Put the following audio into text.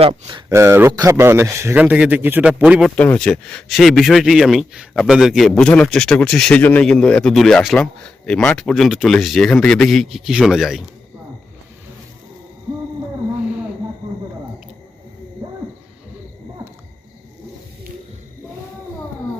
রক্ষা, মানে সেখান থেকে যে কিছুটা পরিবর্তন হয়েছে সেই বিষয়টি আমি আপনাদেরকে বোঝানোর চেষ্টা করছি। সেই জন্যই কিন্তু এত দূরে আসলাম, এই মাঠ পর্যন্ত চলে এসেছি। এখান থেকে দেখি কি শোনা যায়।